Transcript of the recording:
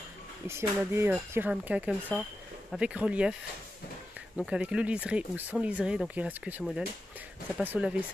Ici on a des petits ramequins comme ça, avec relief. Donc avec le liseré ou sans liseré, donc il reste que ce modèle. Ça passe au lave-vaisselle.